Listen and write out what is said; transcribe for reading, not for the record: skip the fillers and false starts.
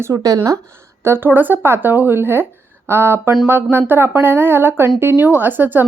सुटेल ना तर थोडंसं पातळ होईल हे, पण मग नंतर आपण आहे ना याला कंटिन्यू असं.